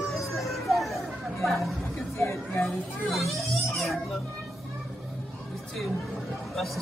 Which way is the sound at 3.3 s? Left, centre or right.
Centre.